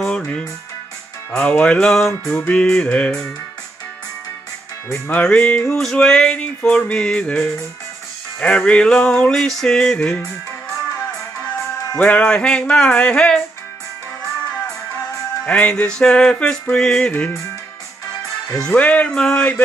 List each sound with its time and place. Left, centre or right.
0.0 s music: centre
2.4 s music: centre
4.9 s music: left
8.6 s music: centre
10.2 s music: left
12.0 s music: left
15.4 s music: left
18.7 s music: left